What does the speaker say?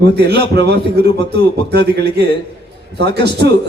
ಇವತ್ತು ಎಲ್ಲ ಪ್ರವಾಸಿಗರು ಮತ್ತು ಭಕ್ತಾದಿಗಳಿಗೆ ಸಾಕಷ್ಟು.